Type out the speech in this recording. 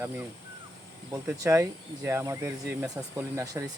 আমি বলতে চাই যে আমাদের যে মেসার্স পলি নার্সারি।